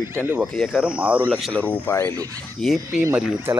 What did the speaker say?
అండి. ఒక ఎకరం 6 లక్షల రూపాయలు. ఏపీ మరియు తెలంగాణ.